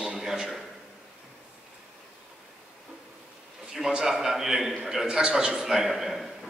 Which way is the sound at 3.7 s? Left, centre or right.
Centre.